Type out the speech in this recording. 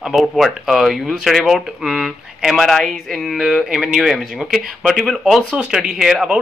About what? You will study about MRIs in neuroimaging, okay? But you will also study here about